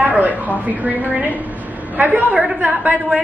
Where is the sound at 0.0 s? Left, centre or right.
Right.